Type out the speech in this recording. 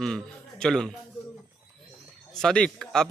চলুন সাদিক।